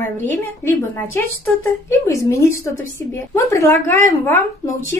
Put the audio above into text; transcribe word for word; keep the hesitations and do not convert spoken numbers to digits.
Время либо начать что-то, либо изменить что-то в себе. Мы предлагаем вам научиться.